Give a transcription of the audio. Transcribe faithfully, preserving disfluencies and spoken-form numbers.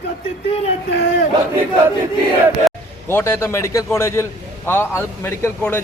കത്തിത്തീരട്ടെ. കോട്ടയത്തെ മെഡിക്കൽ കോളേജിൽ ആ അത് മെഡിക്കൽ കോളേജ്.